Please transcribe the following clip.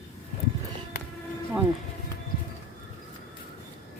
வாங்க.